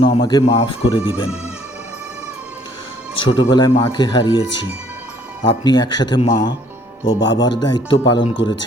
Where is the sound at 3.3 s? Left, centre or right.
Centre.